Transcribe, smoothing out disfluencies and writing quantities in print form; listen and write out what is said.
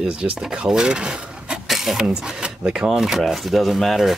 Is just the color and the contrast. It doesn't matter if